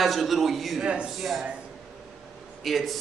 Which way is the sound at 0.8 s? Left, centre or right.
Right.